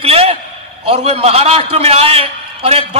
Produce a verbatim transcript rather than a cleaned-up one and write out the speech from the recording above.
निकले और वे महाराष्ट्र में आए और एक।